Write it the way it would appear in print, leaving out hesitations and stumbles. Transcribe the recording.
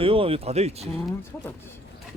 이거 다 돼 있지. 찾았지.